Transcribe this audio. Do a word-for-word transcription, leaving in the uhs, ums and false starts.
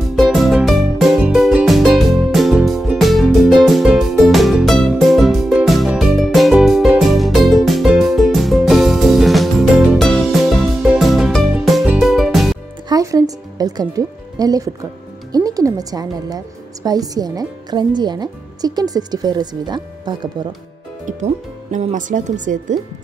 Hi friends, welcome to Nellai food court. இன்றைக்கி நம்ம சேனலில் ஸ்பைசியான க்ரஞ்சியான chicken sixty five recipe தான் பார்க்க போகிறோம். இப்போ நம்ம மசாலா தூள் சேர்த்து